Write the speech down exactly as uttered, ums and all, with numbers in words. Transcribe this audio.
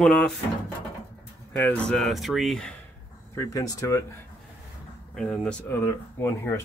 One off has uh, three, three pins to it, and then this other one here is